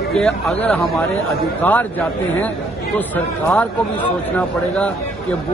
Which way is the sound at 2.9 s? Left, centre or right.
Centre.